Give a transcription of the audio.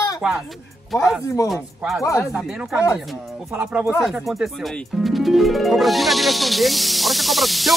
Quase. Quase, irmão. Quase. Tá bem no caminho. Vou falar pra você o que aconteceu. A cobra vindo na direção dele. A hora que a cobra deu